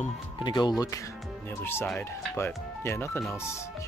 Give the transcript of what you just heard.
I'm gonna go look on the other side, but yeah, nothing else.